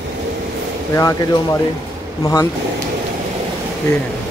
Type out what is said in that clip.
तो यहाँ के जो हमारे महंत ये हैं।